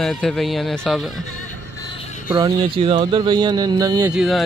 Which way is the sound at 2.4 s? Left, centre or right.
Centre.